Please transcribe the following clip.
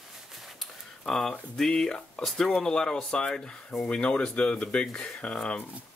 Still on the lateral side, we notice the big